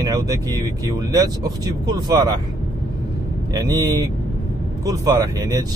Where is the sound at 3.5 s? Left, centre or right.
Centre.